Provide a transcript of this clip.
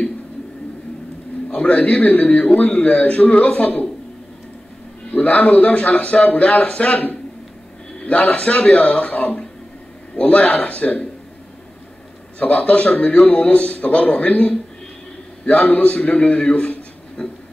عمرو أديب اللي بيقول شيلوا يفطوا، واللي عمله ده مش على حسابه، لا على حسابي، لا على حسابي يا اخ عمرو، والله على حسابي. 17 مليون ونص تبرع مني يا عم، نص مليون جنيه يفط.